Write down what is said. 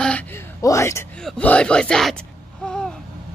What? What was that?